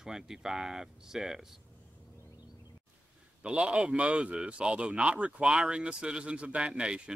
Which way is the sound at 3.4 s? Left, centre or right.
Centre.